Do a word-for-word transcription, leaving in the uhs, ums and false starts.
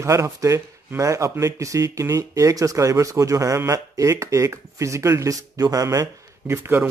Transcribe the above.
हर हफ्ते मैं अपने किसी किन्हीं एक सब्सक्राइबर्स को जो है मैं एक एक फिजिकल डिस्क जो है मैं गिफ्ट करूँ।